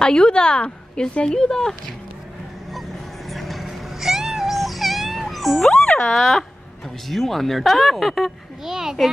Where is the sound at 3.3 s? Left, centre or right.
Centre.